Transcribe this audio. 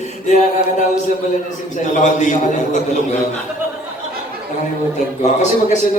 Yeah, kakatapos lang pala ng Since I Dalawang libo, tatlong Nakalimutan ko. libo. Nakalimutan ko. Kasi magkasunod.